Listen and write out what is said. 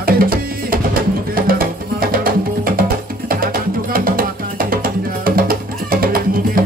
Betwi mugenda. Akantu kano wakanjikira.